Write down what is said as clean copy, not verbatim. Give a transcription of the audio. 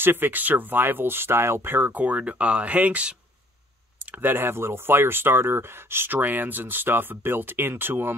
Specific survival style paracord hanks that have little fire starter strands and stuff built into them.